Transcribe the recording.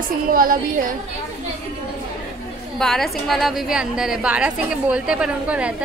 सिंह वाला भी है। बारह सिंह वाला अभी भी अंदर है। बारह सिंह बोलते पर उनको रहता।